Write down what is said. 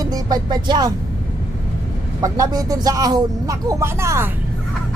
Hindi pait-pait siya. Pag nabitin sa ahon, nakuma na.